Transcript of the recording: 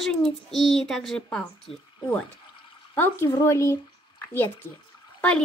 И также палки. Вот. Палки в роли ветки.